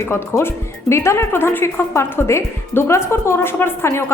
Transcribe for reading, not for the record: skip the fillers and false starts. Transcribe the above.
সৈকত ঘোষ, বিদ্যালয়ের প্রধান শিক্ষক পার্থ দে, দুবরাজপুর পৌরসভার স্থানীয়।